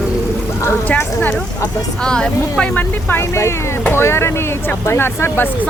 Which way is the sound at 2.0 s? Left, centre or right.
Centre.